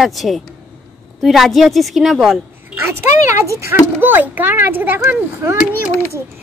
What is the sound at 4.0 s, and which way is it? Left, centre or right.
A child's voice, right.